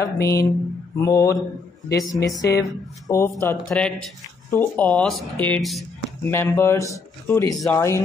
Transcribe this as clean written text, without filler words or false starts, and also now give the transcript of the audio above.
Been more dismissive of the threat to ask its members to resign.